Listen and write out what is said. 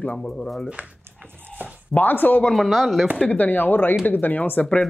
போல ஒரு ஆள். பாக்ஸ் ஓப்பன் பண்ணால் லெஃப்ட்டுக்கு தனியாகவும் ரைட்டுக்கு தனியாகவும் செப்பரேட்.